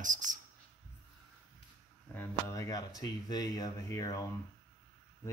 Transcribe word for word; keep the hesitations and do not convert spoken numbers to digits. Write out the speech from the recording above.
And uh, they got a T V over here on.